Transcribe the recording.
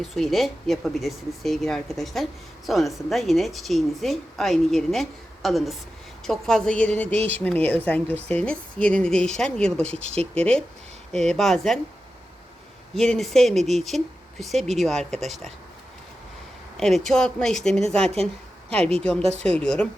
Su ile yapabilirsiniz sevgili arkadaşlar. Sonrasında yine çiçeğinizi aynı yerine alınız. Çok fazla yerini değişmemeye özen gösteriniz. Yerini değişen yılbaşı çiçekleri bazen yerini sevmediği için küsebiliyor arkadaşlar. Evet, çoğaltma işlemini zaten her videomda söylüyorum.